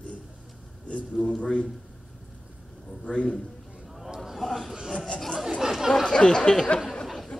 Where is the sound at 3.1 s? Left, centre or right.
Left.